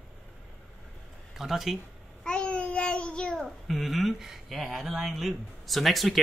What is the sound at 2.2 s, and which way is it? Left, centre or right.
Babbling, centre.